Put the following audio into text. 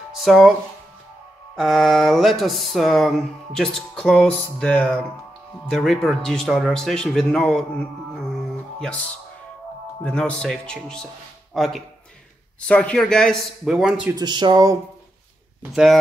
So let us just close the Reaper digital workstation with no with no save change set. Okay, so here guys, we want you to show the